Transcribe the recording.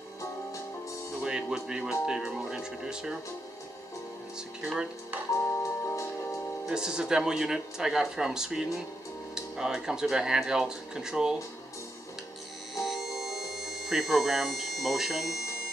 The way it would be with the remote introducer, and secure it. This is a demo unit I got from Sweden. It comes with a handheld control, pre-programmed motion.